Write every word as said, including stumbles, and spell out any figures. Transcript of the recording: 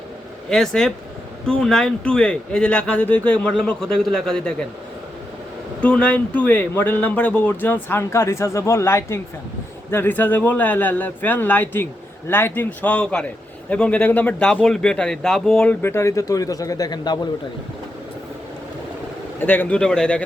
S F two nine two A। এই যে লেখা আছে, দুই মডেল নাম্বার খোদা কিন্তু লেখা আছে, দেখেন, two nine two A model number এবং original সানকা rechargeable lighting fan, যা rechargeable fan lighting lighting সহকারে। এবং এটা কিন্তু আমার double battery, double ব্যাটারিতে তৈরি। দর্শক, দেখেন, ডাবল ব্যাটারি, দেখেন, দুটো ব্যাটারি দেখেন।